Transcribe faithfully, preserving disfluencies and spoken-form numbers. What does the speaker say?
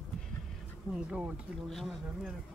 Două kilograme de miere.